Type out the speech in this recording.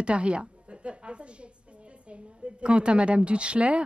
Quant à Madame Dutschler,